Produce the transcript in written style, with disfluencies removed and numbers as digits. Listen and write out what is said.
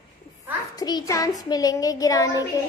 3 chance मिलेंगे गिराने के।